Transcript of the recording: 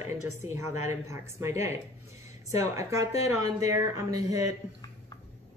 And just see how that impacts my day. So I've got that on there. I'm gonna hit.